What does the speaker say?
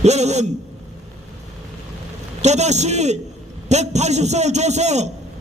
여러분, 또다시 180석을 줘서.